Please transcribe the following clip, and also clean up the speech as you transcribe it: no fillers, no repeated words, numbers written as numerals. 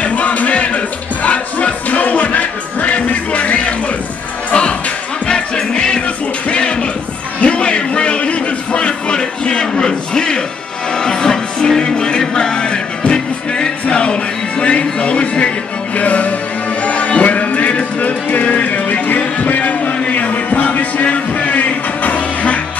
My manners, I trust no one at the Grammys with hammers. I'm at your nanas with Bamas. You ain't real, you just front for the cameras, yeah. I'm from the city where they ride and the people stand tall and these lanes always hating on ya. Where the ladies look good and we get plenty of money and we poppin' champagne. Hot.